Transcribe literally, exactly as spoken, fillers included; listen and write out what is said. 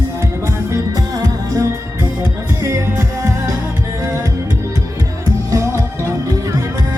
ชายบ้านติดบ้านเราก็จนเพียงรักนะ ขอความดีไม่มา